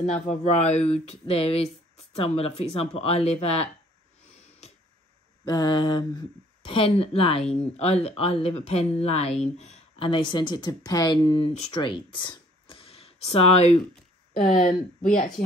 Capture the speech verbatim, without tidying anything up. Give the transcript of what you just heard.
Another road, there is somewhere, like for example, I live at um, Penn Lane. I, I live at Penn Lane, and they sent it to Penn Street. So um, we actually